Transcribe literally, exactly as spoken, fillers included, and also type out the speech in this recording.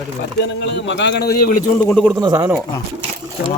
ഭക്തജനങ്ങൾ മഹാഗണപതിയെ വിളിച്ചുകൊണ്ട് കൊണ്ടു കൊടുക്കുന്ന സാധനമോ.